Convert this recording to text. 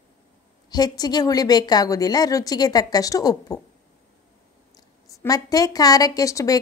ಹೆಚ್ಚಿಗೆ ಹುಳಿ ಬೇಕಾಗುವುದಿಲ್ಲ, ರುಚಿಗೆ ತಕ್ಕಷ್ಟು ಉಪ್ಪು. ಮತ್ತು ಖಾರಕ್ಕೆ ಎಷ್ಟು ಬೇಕು.